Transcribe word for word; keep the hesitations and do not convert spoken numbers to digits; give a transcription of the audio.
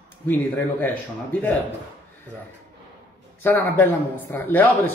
Quindi tre location a Viterbo. Esatto. Sarà una bella mostra. Le opere